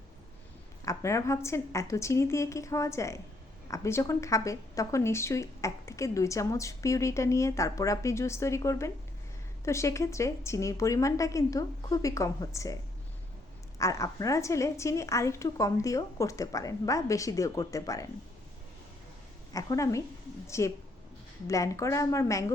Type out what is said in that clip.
আপনারা ভাবছেন এত চিনি দিয়ে কি খাওয়া যায়? আপনি যখন খাবেন তখন নিশ্চয়ই 1 থেকে 2 চামচ পিউরিটা নিয়ে তারপর আপনি জুস তৈরি করবেন। তো সেক্ষেত্রে চিনির পরিমাণটা কিন্তু খুবই কম হচ্ছে। আর আপনারা চাইলে চিনি আরেকটু কম দিয়েও করতে পারেন বা বেশি দিয়েও করতে পারেন। এখন আমি যে ব্লেন্ড করা আমার ম্যাঙ্গো